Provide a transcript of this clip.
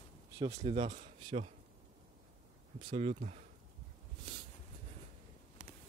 Все в следах, все. Абсолютно.